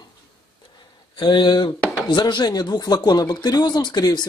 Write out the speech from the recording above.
Заражение двух флаконов бактериозом, скорее всего,